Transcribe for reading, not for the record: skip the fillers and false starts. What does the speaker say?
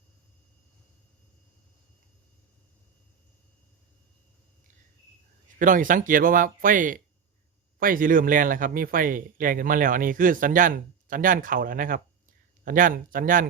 พี่น้องสังเกตว่าไฟสิเริ่มแล่นแล้วครับ มีไฟแล่นขึ้นมาแล้วอันนี้คือสัญญาณเข้าแล้วนะครับ สัญญาณ